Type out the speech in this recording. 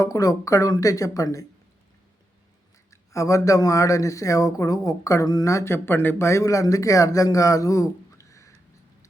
సేవకుడు ఒక్కడు ఉంటే చెప్పండి. అబద్ధం ఆడని సేవకుడు ఒక్కడున్నా చెప్పండి. బైబిల్ అందుకే అర్థం కాదు.